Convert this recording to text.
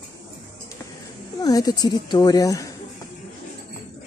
Ну, а это территория.